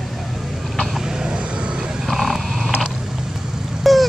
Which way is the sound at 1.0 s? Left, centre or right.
Centre.